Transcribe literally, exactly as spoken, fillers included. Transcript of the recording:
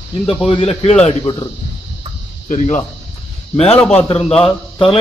இந்த பகுதியில் கீழே அடிபட்டுருக்கு, சரிங்களா? மேலே பார்த்துருந்தா தலை.